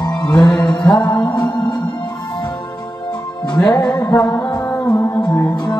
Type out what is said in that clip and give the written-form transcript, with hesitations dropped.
내 마음을.